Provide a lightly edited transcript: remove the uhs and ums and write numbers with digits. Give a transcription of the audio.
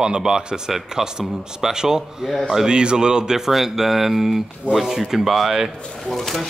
On the box it said custom special. Yeah, are these a little different than what you can buy? Well, essentially.